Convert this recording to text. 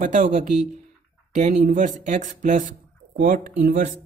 पता होगा कि tan inverse x plus cot inverse।